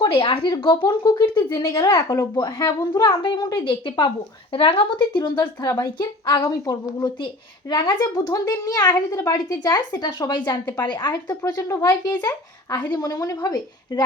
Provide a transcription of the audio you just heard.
করে আহিরির গোপন কুকীর্তি জেনে গেল একলব্য। হ্যাঁ বন্ধুরা, আমরা এমনটাই দেখতে পাবো রাঙাবতী তীরন্দাজ ধারাবাহিকের আগামী পর্বগুলোতে। রাঙা যে বুধনদের নিয়ে আহিরিদের বাড়িতে যায় সেটা সবাই জানতে পারে। আহিরি তো প্রচণ্ড ভয় পেয়ে যায়। আহিরি মনে মনে ভাবে,